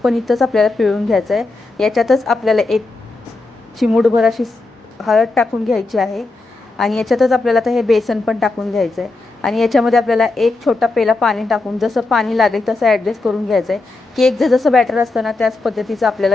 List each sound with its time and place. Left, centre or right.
0.0 s a woman's voice: centre